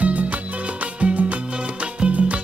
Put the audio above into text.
(no speech)